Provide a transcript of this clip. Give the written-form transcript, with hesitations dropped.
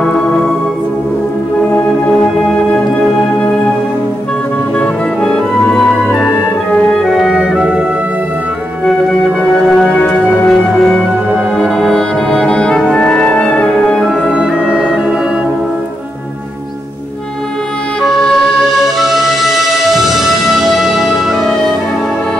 (no speech)